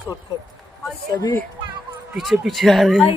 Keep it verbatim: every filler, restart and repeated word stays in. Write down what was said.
Shortcut. सभी पीछे पीछे आ रहे हैं।